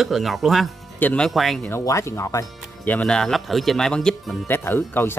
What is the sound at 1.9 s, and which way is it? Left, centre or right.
Speech, left.